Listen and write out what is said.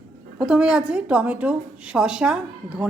প্রথমেই আছে টমেটো, শসা, ধনে।